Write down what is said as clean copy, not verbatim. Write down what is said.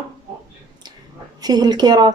فيه الكيراتين.